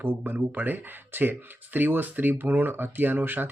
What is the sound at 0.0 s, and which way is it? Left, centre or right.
Speech, right.